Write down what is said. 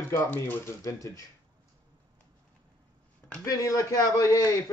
Got me with the vintage. Vinny Lecavalier for